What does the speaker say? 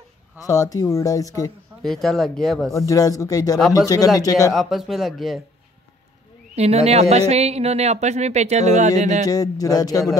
साथ ही उड़ रहा है इसके। पेचा लग गया बस। और जुरैज को कहीं जा रहा है, नीचे कर, नीचे कर। आपस में लग गया है। इन्होंने आपस में पेचा लगा देना है। नीचे जुरैज का।